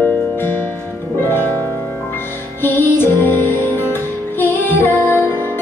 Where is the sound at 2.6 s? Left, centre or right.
Left.